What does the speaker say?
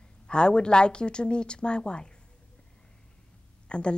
I would like you to meet my wife. And the